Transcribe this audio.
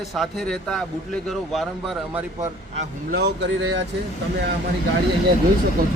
સાથે રહેતા બુટલેગરો વારંવાર અમારી પર આ હુમલાઓ કરી રહ્યા છે. તમે આ અમારી ગાડી અહીંયા જોઈ શકો છો.